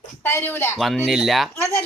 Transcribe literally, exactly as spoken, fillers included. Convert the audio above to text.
തരൂല. വന്നില്ല. അതല്ല.